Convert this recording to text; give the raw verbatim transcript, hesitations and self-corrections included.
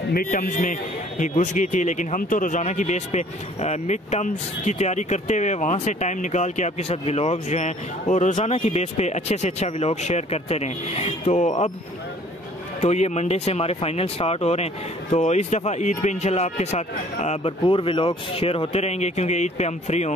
Mid terms में ही घुस गई थी, लेकिन हम तो रोज़ाना की बेस पे मिड टर्म्स की तैयारी करते हुए वहाँ से टाइम निकाल के आपके साथ व्लॉग्स जो हैं वो रोज़ाना की बेस पे अच्छे से अच्छा व्लॉग शेयर करते रहें। तो अब तो ये मंडे से हमारे फाइनल स्टार्ट हो रहे हैं, तो इस दफ़ा ईद पे इंशाल्लाह आपके साथ भरपूर व्लॉग्स शेयर होते रहेंगे, क्योंकि ईद पे हम फ्री होंगे।